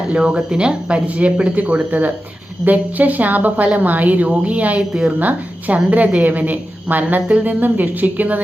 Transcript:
ലോകത്തിന് പരിചയപ്പെടുത്തി കൊടുത്തത്. ദക്ഷശാപഫലമായി രോഗിയായി തീർന്ന ചന്ദ്രദേവനെ മരണത്തിൽ നിന്നും രക്ഷിക്കുന്നതിന്.